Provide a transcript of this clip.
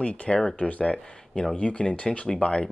Characters that, you know, you can intentionally buy.